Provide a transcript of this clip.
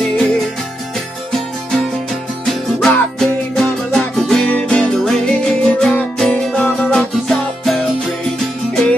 Rock me, mama, like a wind in the rain. Rock me, mama, like a southbound train.